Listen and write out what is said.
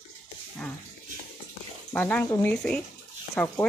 มานั่งตรงนี้สิเฉาก๊วย